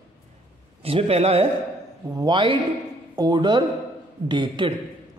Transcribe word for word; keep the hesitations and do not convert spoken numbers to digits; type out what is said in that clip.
जिसमें पहला है wide order dated.